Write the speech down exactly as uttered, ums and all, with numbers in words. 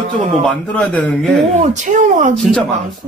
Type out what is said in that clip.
이것저것 뭐 만들어야 되는 게 오, 체험하기 진짜 많았어.